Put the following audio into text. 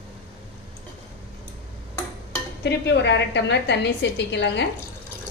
திருப்பி ஒரு அரை டம்ளர் தண்ணி சேர்த்திக்கலாங்க.